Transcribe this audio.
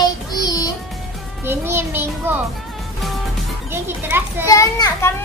Yang ni yang mango. Jom kita rasa. Kita nak.